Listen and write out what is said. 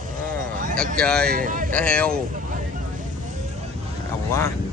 Cá chơi, cá heo. Đông quá.